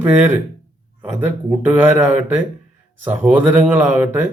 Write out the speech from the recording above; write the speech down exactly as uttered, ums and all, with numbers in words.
പേര്, അത് കൂട്ടുകാരാകട്ടെ സഹോദരങ്ങളാകട്ടെ.